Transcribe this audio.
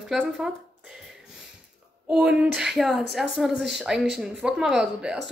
Klassenfahrt. Und ja, das erste Mal, dass ich eigentlich einen Vlog mache, also der erste.